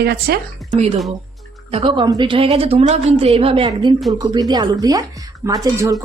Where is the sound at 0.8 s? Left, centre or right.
Right.